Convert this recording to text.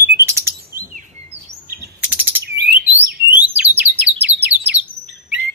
(no speech)